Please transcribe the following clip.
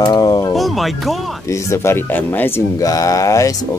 Oh my God! This is a very amazing, guys.